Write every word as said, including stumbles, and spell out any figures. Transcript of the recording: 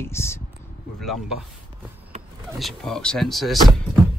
With lumbar. There's your park sensors.